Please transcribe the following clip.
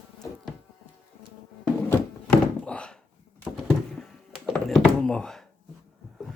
О, не думав.